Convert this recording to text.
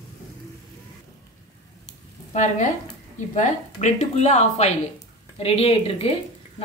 பாருங்க, இப்போ பிரெட்டுக்குள்ளே of oil ready ஆகிட்டு இருக்கு.